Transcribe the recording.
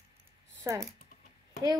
So here